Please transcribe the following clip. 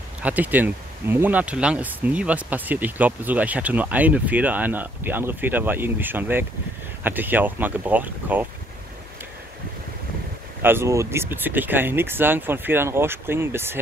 Hatte ich den monatelang, ist nie was passiert. Ich glaube sogar, ich hatte nur eine Feder, die andere Feder war irgendwie schon weg. Hatte ich ja auch mal gebraucht gekauft. Also diesbezüglich kann ich nichts sagen von Federn rausspringen. Bisher.